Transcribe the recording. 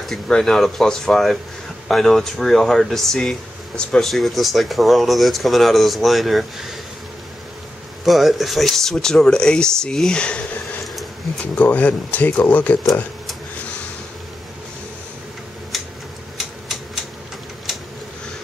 Right now to +5. I know it's real hard to see, especially with this like corona that's coming out of this line here. But if I switch it over to AC, you can go ahead and take a look at the